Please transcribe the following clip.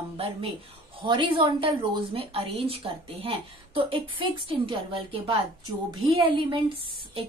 number में horizontal रोज में arrange करते हैं, तो एक फिक्स्ड इंटरवल के बाद जो भी एलिमेंट्स एक